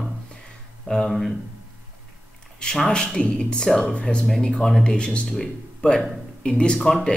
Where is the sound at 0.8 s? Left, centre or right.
Centre.